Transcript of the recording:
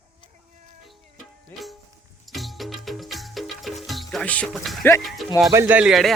Mobile जाईल येडे.